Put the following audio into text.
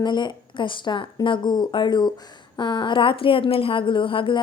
ಮೇಲೆ ಕಷ್ಟ, ನಗು, ಅಳು, ರಾತ್ರಿ ಆದಮೇಲೆ ಹಗಲು, ಹಗಲು.